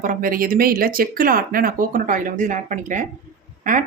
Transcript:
அப்புறம் வேறு எதுவுமே இல்லை. செக்கில் ஆட்டினா நான் கோகோனட் ஆயிலை வந்து இதில் ஆட் பண்ணிக்கிறேன். ஆட்.